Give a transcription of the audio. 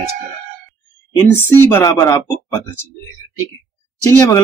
करा, यानी C बराबर आपको पता चल जाएगा, ठीक है। चलिए अब अगला।